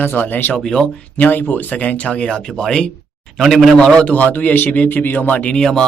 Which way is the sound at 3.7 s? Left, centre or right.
Centre.